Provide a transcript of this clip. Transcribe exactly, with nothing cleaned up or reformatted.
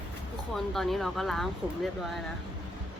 ทุกคนตอนนี้เราก็ล้างผมเรียบร้อยแล้วนะ